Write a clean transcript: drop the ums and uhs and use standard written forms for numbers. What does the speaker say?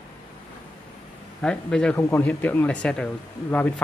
Đấy, bây giờ không còn hiện tượng lẹt xẹt ở loa bên phải.